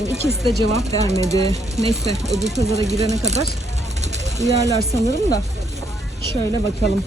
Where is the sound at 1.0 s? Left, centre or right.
Right.